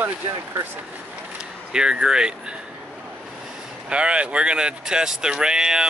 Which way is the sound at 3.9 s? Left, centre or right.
Right.